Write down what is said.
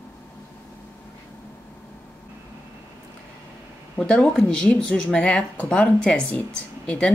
ودروك نجيب زوج ملاعق كبار نتاع زيت. إذا.